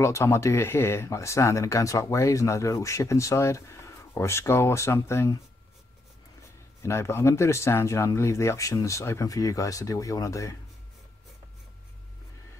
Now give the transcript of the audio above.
A lot of time I do it here, like the sand, and it goes into like waves and a little ship inside, or a skull or something. You know, but I'm going to do the sand, you know, and leave the options open for you guys to do what you want to do.